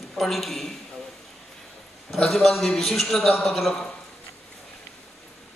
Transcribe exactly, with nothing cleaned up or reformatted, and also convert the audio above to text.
ఇప్పటికీ పది మంది విశిష్ట దంపతులకు.